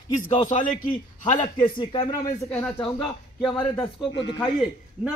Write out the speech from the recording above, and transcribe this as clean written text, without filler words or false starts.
इस गौशाले की हालत कैसी है। कैमरामैन से कहना चाहूंगा कि हमारे दर्शकों को दिखाइए, न।